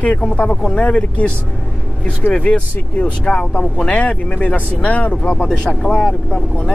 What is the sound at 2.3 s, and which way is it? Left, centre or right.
Speech, left.